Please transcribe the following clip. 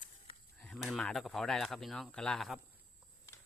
มันหมาแล้วก็เผาได้แล้วครับพี่น้องกะลาครับ